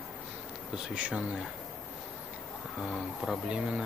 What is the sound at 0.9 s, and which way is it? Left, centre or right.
Speech, centre.